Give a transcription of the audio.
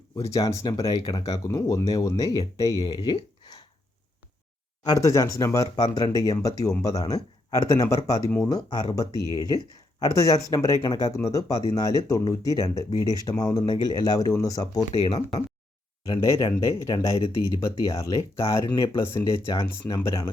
ഒരു ചാൻസ് നമ്പറായി കണക്കാക്കുന്നു 1187. അടുത്ത ചാൻസ് നമ്പർ 1289 ആണ്. അടുത്ത നമ്പർ 1367. അടുത്ത ചാൻസ് നമ്പറായി കണക്കാക്കുന്നത് 1492. വീഡിയോ ഇഷ്ടമാവുന്നുണ്ടെങ്കിൽ എല്ലാവരും ഒന്ന് സപ്പോർട്ട് ചെയ്യണം. 2/2/2026-ലെ കാരുണ്യ പ്ലസിന്റെ ചാൻസ് നമ്പറാണ്.